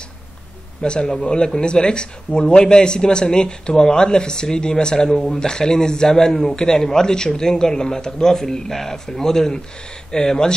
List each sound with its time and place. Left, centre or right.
0.8 s a man's voice: left